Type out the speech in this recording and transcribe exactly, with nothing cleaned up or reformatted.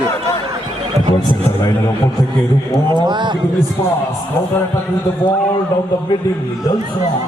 একবার সেন্টার লাইনের ওপর থেকে রূপক, কিন্তু miss pass. Counter attack with the ball down the middle, Jalsa.